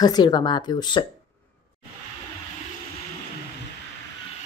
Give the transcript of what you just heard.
ખસેડવામાં આવ્યો છે.